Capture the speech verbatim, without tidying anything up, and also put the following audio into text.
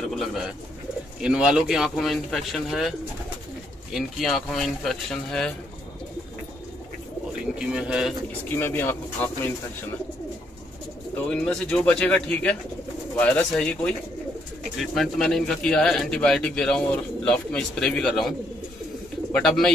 मेरे को लग रहा है इन वालों की आंखों में इन्फेक्शन है, इनकी आंखों में इन्फेक्शन है और इनकी में है, इसकी में भी आंख आंख में इन्फेक्शन है। तो इनमें से जो बचेगा ठीक है, वायरस है ये कोई। ट्रीटमेंट तो मैंने इनका किया है, एंटीबायोटिक दे रहा हूँ और लॉफ्ट में स्प्रे भी कर रहा हूँ। बट अब मैं।